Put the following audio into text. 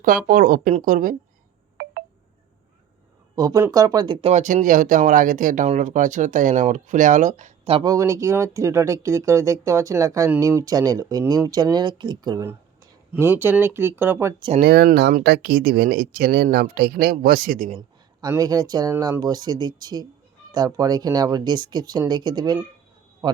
করার পর ওপেন করবেন। ওপেন করার পর দেখতে পাচ্ছেন যেহেতু আমার আগে থেকে ডাউনলোড করা ছিল তাই জন্য আমার খুলে গেলো। তারপর ওখানে কী করবেন, থ্রি ডটে ক্লিক করে দেখতে পাচ্ছেন লেখা নিউ চ্যানেল, ওই নিউ চ্যানেলে ক্লিক করবেন। নিউ চ্যানেলে ক্লিক করার পর চ্যানেলের নামটা কী দিবেন, এই চ্যানেলের নামটা এখানে বসিয়ে দিবেন। আমি এখানে চ্যানেলের নাম বসিয়ে দিচ্ছি। তারপর এখানে আবার ডিসক্রিপশন লিখে দেবেন।